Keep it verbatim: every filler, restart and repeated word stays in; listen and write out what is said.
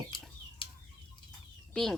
ปิ้ง